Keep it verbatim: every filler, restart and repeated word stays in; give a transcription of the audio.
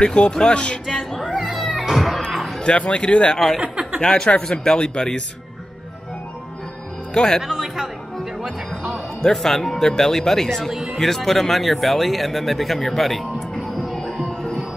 Pretty cool plush. Definitely could do that. All right, now I try for some belly buddies. Go ahead. I don't like how they, they're what they're called. They're fun. They're belly buddies. Belly you just put them on your belly and then they become your buddy.